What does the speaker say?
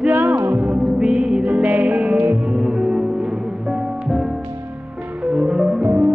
Don't be late.